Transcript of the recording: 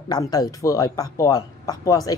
ដាំទៅធ្វើឲ្យប៉ះពាល់ស្អី?